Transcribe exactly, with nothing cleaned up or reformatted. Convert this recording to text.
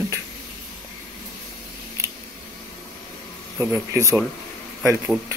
Okay, please hold. I'll put.